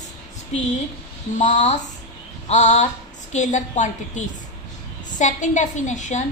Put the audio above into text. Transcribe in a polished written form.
Speed, mass are scalar quantities. Second definition.